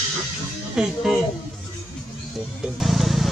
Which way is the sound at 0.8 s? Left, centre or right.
Right.